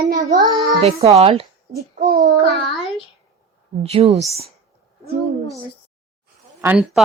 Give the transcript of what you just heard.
They called Jews. And.